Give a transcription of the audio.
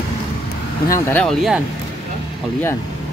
Mun hayang tere olian. Olian.